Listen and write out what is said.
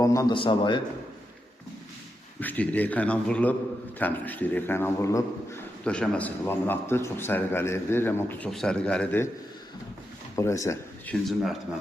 Ondan da savayı 3D reyka ilə vurulub, təmiz 3D reyka ilə vurulub. Döşəməsi laminatdır, çox səliqəli evdir, remontu çox səliqəlidir. Bura isə ikinci mərtəbə.